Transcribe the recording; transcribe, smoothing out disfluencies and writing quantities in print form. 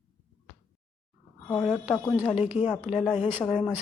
हळद टाकून झाली की आपल्याला हे सगळे मसाले.